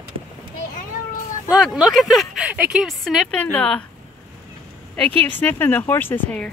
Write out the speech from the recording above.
Look at the, it keeps sniffing the horse's hair.